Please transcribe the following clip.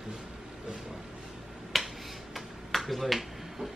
That's why. Cause like.